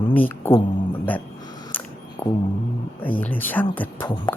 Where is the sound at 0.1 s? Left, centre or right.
Centre.